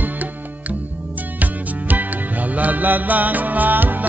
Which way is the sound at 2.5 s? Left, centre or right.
Right.